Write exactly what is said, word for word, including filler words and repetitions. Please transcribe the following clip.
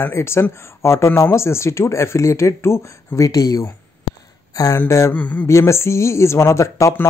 And it's an autonomous Institute affiliated to V T U. And um, B M S C E is one of the top